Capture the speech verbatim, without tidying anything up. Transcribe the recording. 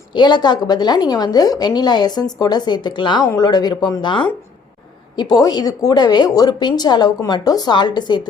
ஏலக்காய்க்கு பதிலாக நீங்கள் வந்து வெண்ணிலா எசன்ஸ் கூட சேர்த்துக்கலாம், உங்களோட விருப்பம் தான். இப்போது இது கூடவே ஒரு பிஞ்ச் அளவுக்கு மட்டும் சால்ட்டு சேர்த்து.